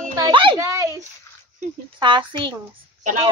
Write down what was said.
Tayo, guys. Sasing.